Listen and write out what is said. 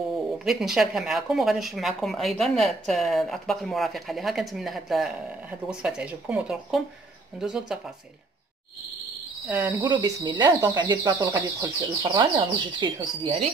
وبغيت نشاركها معكم، وغادي نشوف معكم أيضا الاطباق المرافقة لها. كنتمنى هاد الوصفة تعجبكم وتروقكم. ندوزو للتفاصيل. نقولوا بسم الله. donc عندي البلاطو اللي غادي يدخل في الفران، غنوجد فيه الحوت ديالي.